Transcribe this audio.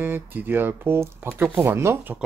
DDR4 박격포 맞나? 잠깐.